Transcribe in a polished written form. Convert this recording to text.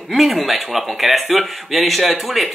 Minimum egy hónapon keresztül, ugyanis túlléptük.